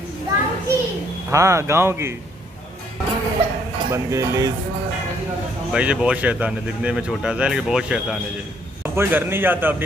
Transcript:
गाँव की। हाँ गांव की। बन गए लेज। भाई ये बहुत शैतान है, दिखने में छोटा सा है लेकिन बहुत शैतान है ये। अब कोई घर नहीं जाता अब।